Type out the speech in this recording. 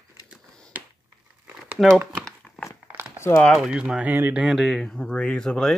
Nope. So I will use my handy dandy razor blade.